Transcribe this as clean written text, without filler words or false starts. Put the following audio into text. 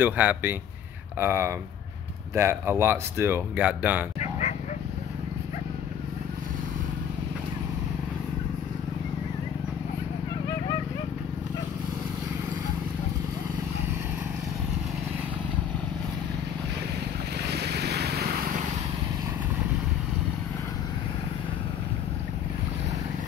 Still happy that a lot still got done.